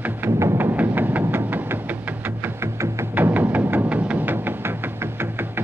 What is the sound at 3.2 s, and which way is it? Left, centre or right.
Music, right.